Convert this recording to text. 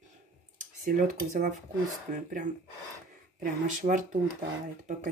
Селедку взяла вкусную, прям аж во рту тает. Пока.